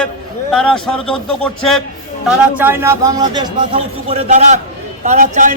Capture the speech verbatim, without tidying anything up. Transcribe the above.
তারা ষড়যন্ত্র করছে, তারা চায় না বাংলাদেশ মাথা উঁচু করে দাঁড়াক, তারা চায়।